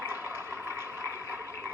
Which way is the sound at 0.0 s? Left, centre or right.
Right.